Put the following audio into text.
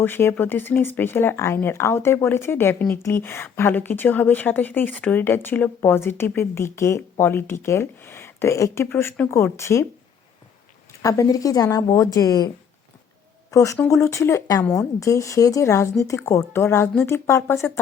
সে প্রতিশ্রুতি স্পেশাল আইনের আওতায় পড়েছে, ডেফিনেটলি ভালো কিছু হবে। সাথে সাথে স্টোরিটা ছিল পজিটিভের দিকে, পলিটিক্যাল। তো একটি প্রশ্ন করছি, আপনাদেরকে জানাবো যে প্রশ্নগুলো ছিল এমন যে সে যে রাজনীতি করতো, রাজনৈতিক পারপাসে।